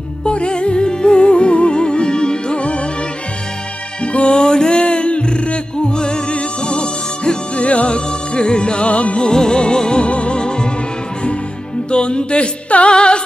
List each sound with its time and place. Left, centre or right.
0.2 s music: left
4.0 s music: left
4.4 s music: left
9.2 s music: left
11.9 s music: left